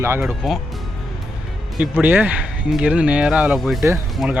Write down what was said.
Lock எடுப்போம். இப்படியே இங்கேருந்து நேராக அதில் போயிட்டு உங்களுக்கு.